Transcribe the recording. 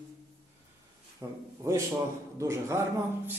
Вийшло дуже гарно.